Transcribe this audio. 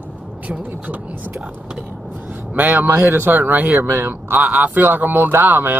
Can we please? God damn. Ma'am, my head is hurting right here, ma'am. I feel like I'm gonna die, ma'am.